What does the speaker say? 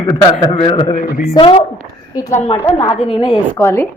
So ఇట్లా అనమాట, నాది నేనే చేసుకోవాలి.